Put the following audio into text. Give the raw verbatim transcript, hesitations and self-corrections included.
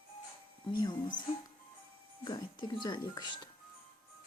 Niye olmasın? Gayet de güzel yakıştı.